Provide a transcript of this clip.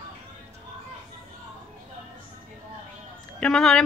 Ska man ha den